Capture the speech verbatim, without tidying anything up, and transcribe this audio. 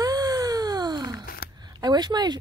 I wish my